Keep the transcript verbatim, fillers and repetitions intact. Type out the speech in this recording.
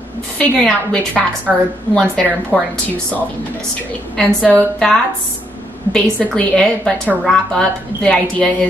Figuring out which facts are ones that are important to solving the mystery. And so that's basically it. But to wrap up, the idea is